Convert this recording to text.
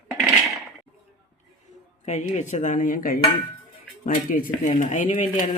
കഴുകി വെച്ചതാണ്, ഞാൻ കഴുകി മാറ്റി വെച്ചിട്ടാണ്. അതിന് വേണ്ടിയാണ്.